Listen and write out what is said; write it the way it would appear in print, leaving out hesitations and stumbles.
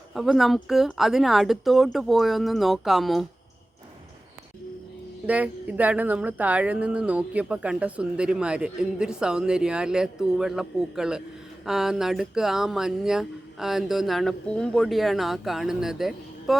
അപ്പോൾ നമുക്ക് അതിനടുത്തോട്ട് പോയൊന്ന് നോക്കാമോ? ഇതാണ് നമ്മൾ താഴെ നിന്ന് നോക്കിയപ്പോൾ കണ്ട സുന്ദരിമാർ. എന്തൊരു സൗന്ദര്യം അല്ലേ? തൂവെള്ള പൂക്കൾ, ആ നടുക്ക് ആ മഞ്ഞ എന്തോന്നാണ് പൂമ്പൊടിയാണ് ആ കാണുന്നത്. ഇപ്പോൾ.